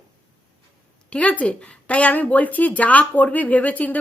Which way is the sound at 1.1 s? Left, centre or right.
Left.